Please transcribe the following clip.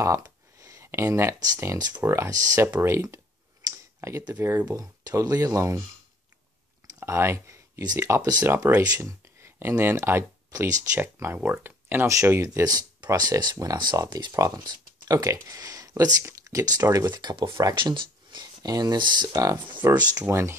And that stands for I separate. I get the variable totally alone. I use the opposite operation, and then I please check my work. And I'll show you this process when I solve these problems. Okay, let's get started with a couple of fractions. And this first one